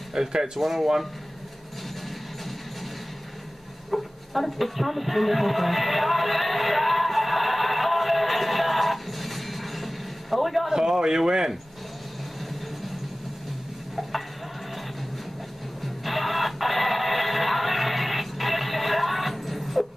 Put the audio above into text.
Okay, it's 101. It's trying to swing this whole. Oh, we got him! Oh, you win.